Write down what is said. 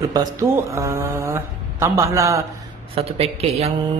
Lepas tu tambahlah satu paket yang